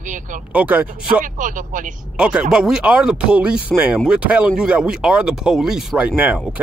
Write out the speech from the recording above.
Vehicle. Okay, so I will call the police. Okay, but we are the police, ma'am. We're telling you that we are the police right now, okay?